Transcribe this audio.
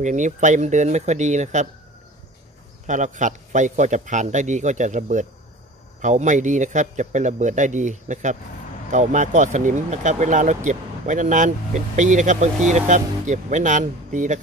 อย่างนี้ไฟมันเดินไม่ค่อยดีนะครับ ถ้าเราขัดไฟก็จะผ่านได้ดีก็จะระเบิด เผาไม่ดีนะครับ จะไประเบิดได้ดีนะครับ เก่ามาก็สนิมนะครับ เวลาเราเก็บไว้นานๆเป็นปีนะครับ บางทีนะครับ เก็บไว้นานปีนะ